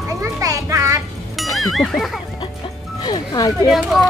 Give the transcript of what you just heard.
อันนั้น8 บาท หากิน เดี๋ยวง